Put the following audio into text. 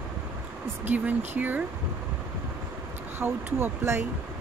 Is given here. How to apply.